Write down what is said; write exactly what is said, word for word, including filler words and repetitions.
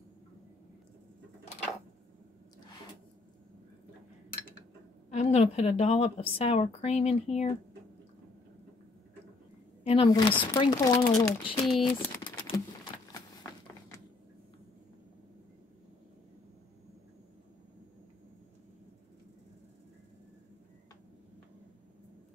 I'm gonna put a dollop of sour cream in here. And I'm gonna sprinkle on a little cheese.